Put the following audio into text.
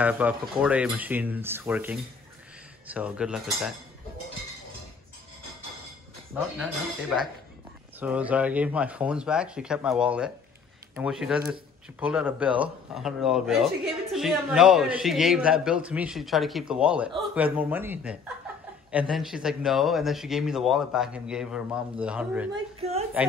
Have pakore machines working, so good luck with that. No, no, no, stay back. So Zara gave my phones back. She kept my wallet. And what she does is she pulled out a bill, a $100 bill. And she gave it to me. I'm like, no, she gave that bill to me. She tried to keep the wallet. Oh. Who has more money in it. And then she's like, no. And then she gave me the wallet back and gave her mom the 100. Oh my God. I